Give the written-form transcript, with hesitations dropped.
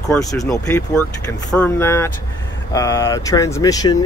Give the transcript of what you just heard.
Of course, there's no paperwork to confirm that. Transmission